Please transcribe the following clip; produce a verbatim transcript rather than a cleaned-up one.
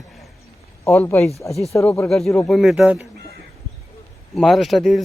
All पाईस अशी सर्व प्रकारची रोपं मिळतात महाराष्ट्रातील.